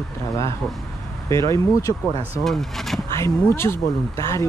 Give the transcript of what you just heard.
Trabajo, pero hay mucho corazón, hay muchos voluntarios.